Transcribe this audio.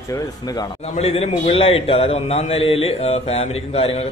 Just ഒന്ന് കാണാം. നമ്മൾ ഇതിന് മുകളിലായിട്ട്, അതായത് ഒന്നാം നിലയിൽ ഫാമിലിക്കും കാര്യങ്ങളൊക്കെ.